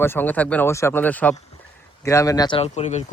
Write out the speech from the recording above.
সবাই সঙ্গে থাকবেন, অবশ্যই আপনাদের সব গ্রামের ন্যাচারাল পরিবেশ।